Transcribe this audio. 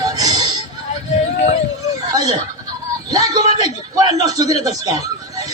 এই যে, ঘুমাতে কয়েন নষ্ট করে দশ।